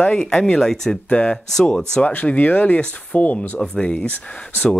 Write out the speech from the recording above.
They emulated their swords. So actually the earliest forms of these swords